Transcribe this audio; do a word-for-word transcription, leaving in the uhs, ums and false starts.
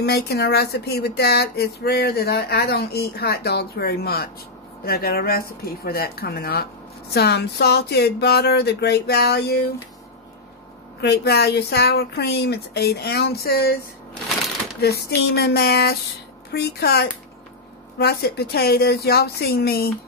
Making a recipe with that. It's rare that I, I don't eat hot dogs very much, but I got a recipe for that coming up. Some salted butter, the Great Value. Great Value sour cream, it's eight ounces. The steam and mash pre-cut russet potatoes. Y'all seen me.